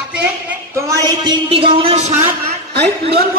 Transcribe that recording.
তোমার এই তিনটি গহনার স্বাদ আমি পূরণ।